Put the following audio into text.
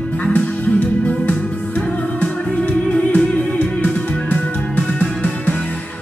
당신의 목소리.